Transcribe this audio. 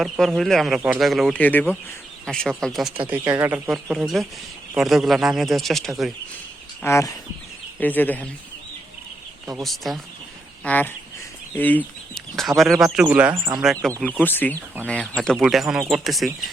পর হইলে আমরা পর্দাগুলো উঠিয়ে দিব। আর সকাল 10টা থেকে 11টার পর পর হইলে পর্দাগুলো নামিয়ে দেওয়ার চেষ্টা করি। আর এই যে দেখেন অবস্থা। আর এই খাবারের পাত্রগুলা আমরা একটা ভুল করছি, মানে হয়তো ভুলটা এখনও করতেছি।